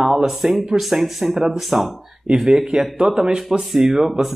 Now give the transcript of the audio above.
Aula 100% sem tradução e ver que é totalmente possível você.